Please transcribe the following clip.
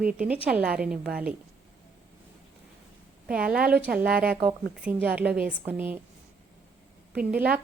వీటిని చల్లారనివ్వాలి. పేలాలు చల్లారాక ఒక మిక్సింగ్ జార్లో వేసుకుని పిండిలా.